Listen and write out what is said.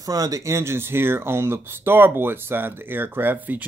Front of the engines here on the starboard side of the aircraft features